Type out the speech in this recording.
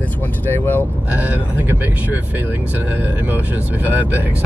This one today, Will? I think a mixture of feelings and emotions, to be fair. A bit excited.